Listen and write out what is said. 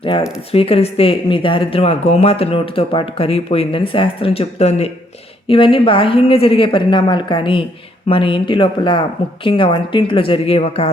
స్వీకరిస్తే మీ దారిద్ర్యం ఆ గోమాత నోటితో పాటు కరిగిపోయిందని శాస్త్రం చెప్తోంది. ఇవన్నీ బాహ్యంగా జరిగే పరిణామాలు, కానీ మన ఇంటి లోపల ముఖ్యంగా వంటింట్లో జరిగే ఒక